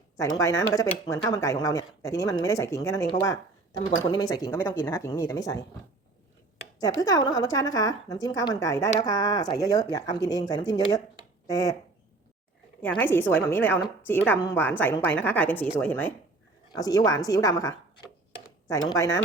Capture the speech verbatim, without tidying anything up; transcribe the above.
ใส่ลงไปนะมันก็จะเป็นเหมือนข้าวมันไก่ของเราเนี่ยแต่ทีนี้มันไม่ได้ใส่ขิงแค่นั้นเองเพราะว่าถ้าบางคนที่ไม่ใส่ขิงก็ไม่ต้องกินนะคะขิงมีแต่ไม่ใส่ แซ่บคือเก่าเนาะเอารสชาตินะคะน้ำจิ้มข้าวมันไก่ได้แล้วค่ะใส่เยอะๆอยากทำกินเองใส่น้ำจิ้มเยอะๆแต่ อยากให้สีสวยแบบนี้เลยเอาน้ำซีอิ๊วดำหวานใส่ลงไปนะคะกลายเป็นสีสวยเห็นไหม เอาซีอิ๊วหวานซีอิ๊วดำอะค่ะ ใส่ลงไปนะ